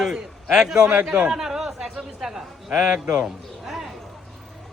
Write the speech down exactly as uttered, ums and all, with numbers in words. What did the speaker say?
Ekdom, ekdom. Anaros, একশো বিশ টাকা। Ekdom. হ্যাঁ।